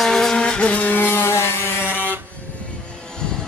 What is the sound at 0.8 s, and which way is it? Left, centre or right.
Vehicle, left.